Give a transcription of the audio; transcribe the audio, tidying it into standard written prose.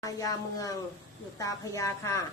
ญาเมืองอยู่ตาพระยาค่ะ